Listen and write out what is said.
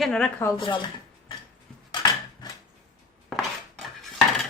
Kenara kaldıralım.